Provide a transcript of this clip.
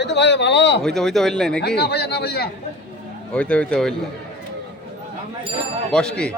এই তো ভাই ভালো। হইতে হইতে হইল নাই নাকি? না ভাইয়া, না ভাইয়া। হইতে হইতে হইল নাই। বয়স কি?